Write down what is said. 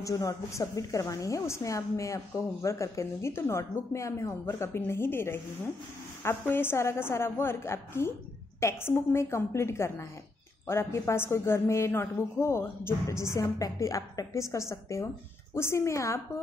जो notebook submit करवानी है उसमें आप मैं आपको होमवर्क करके दूंगी। तो नोटबुक में मैं होमवर्क अभी नहीं दे रही हूँ। आपको ये सारा का सारा वर्क आपकी टेक्स्ट बुक में कंप्लीट करना है। और आपके पास कोई घर में नोटबुक हो जो जिसे हम आप प्रैक्टिस कर सकते हो, उसी में आप।